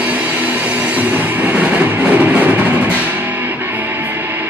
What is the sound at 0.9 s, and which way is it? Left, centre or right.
Music, right.